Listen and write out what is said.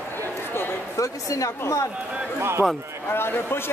Focus in now, come on. Come on. All right, Andre, push it.